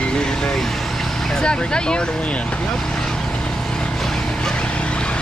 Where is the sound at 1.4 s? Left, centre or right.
Left.